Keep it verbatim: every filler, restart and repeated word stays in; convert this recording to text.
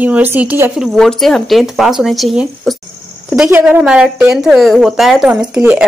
University या फिर board से हम टेंथ पास होने चाहिए। तो देखिए अगर हमारा टेंथ होता है तो हम इसके लिए।